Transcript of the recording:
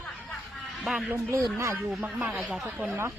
บ้านร่มรื่นน่าอยู่มากๆอาจารย์ทุกคนเนาะ